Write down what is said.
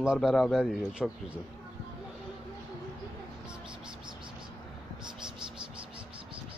Bunlar beraber yiyor. Çok güzel.